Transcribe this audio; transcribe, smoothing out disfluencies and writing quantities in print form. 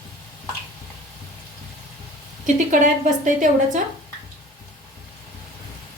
किती कढायात बसतंय तेवढंच.